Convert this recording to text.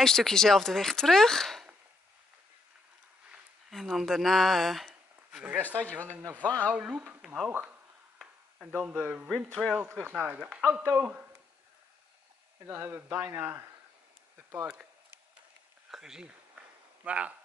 Een stukje zelf de weg terug. En dan daarna het restantje van de Navajo Loop omhoog. En dan de Rim Trail terug naar de auto. En dan hebben we bijna het park gezien. Maar ja,